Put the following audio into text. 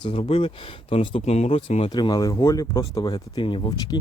Це зробили, то в наступному році ми отримали голі, просто вегетативні вовчки.